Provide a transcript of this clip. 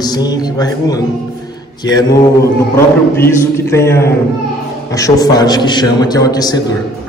Sim, que vai regulando. Que é no próprio piso que tem a chauffage que chama, que é o aquecedor.